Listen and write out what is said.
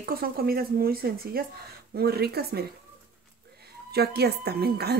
Son comidas muy sencillas, muy ricas, miren. Yo aquí hasta me encanta.